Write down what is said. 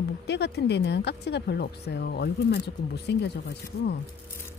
목대 같은 데는 깍지가 별로 없어요. 얼굴만 조금 못생겨져 가지고.